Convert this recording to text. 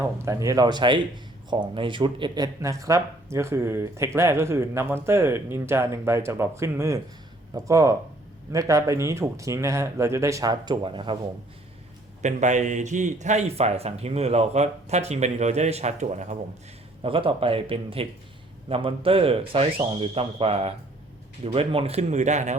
ผมแต่นี้เราใช้ของในชุด SS นะครับ ก็คือเทคแรกก็คือนำ monster นินจาหนึ่งใบจาก drop ขึ้นมือ แล้วก็เมื่อการ์ดใบนี้ถูกทิ้งนะฮะ เราจะได้ชาร์จจั่วนะครับผม เป็นใบที่ถ้าอีกฝ่ายสั่งทิ้งมือเราก็ถ้าทิ้งใบนี้เราจะได้ชาร์จจั่วนะครับผม แล้วก็ต่อไปเป็น text นำ monster size 2หรือต่ำกว่า หรือเวทมนต์ขึ้นมือได้นะ